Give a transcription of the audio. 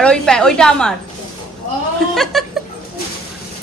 ওইটা আমার।